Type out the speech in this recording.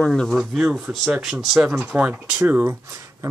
Doing the review for section 7.2.